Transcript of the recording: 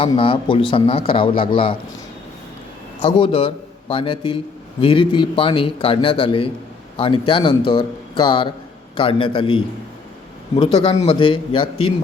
सामना पोलिसांना करावा लागला. अगोदर पाण्यातील विहिरीतील पाणी काढण्यात आले आणि त्यानंतर कार काढण्यात आली. मृतकांमध्ये या तीन.